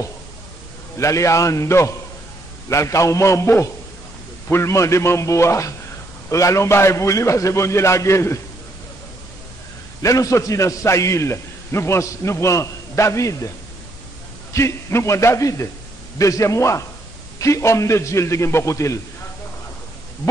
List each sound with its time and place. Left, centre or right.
0.9 s a man's voice: left
10.0 s a man's voice: left
14.5 s a man's voice: left